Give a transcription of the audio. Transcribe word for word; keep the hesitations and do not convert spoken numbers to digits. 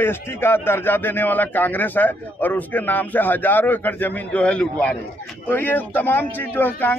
S T का दर्जा देने वाला कांग्रेस है और उसके नाम से हजारों एकड़ जमीन जो है लुटवा रही है। तो ये तमाम चीज जो है।